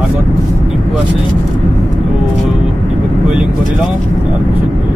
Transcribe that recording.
আগত ডিপু আছে, তো ডিপুত ফুৱেলিং কৰি লওঁ, তাৰপিছত।